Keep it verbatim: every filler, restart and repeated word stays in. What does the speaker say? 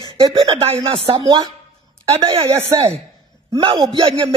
Ebi na Diana Asamoah ɛbɛyɛ yɛ sɛ ma obi anyɛ.